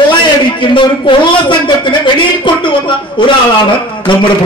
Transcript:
കൊള്ളയടിക്കുന്ന ഒരു കൊള്ള സംഘത്തിനെ വെളിയിൽ കൊണ്ടുവന്ന ഒരാളാണ് നമ്മുടെ.